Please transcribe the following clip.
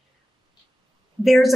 There's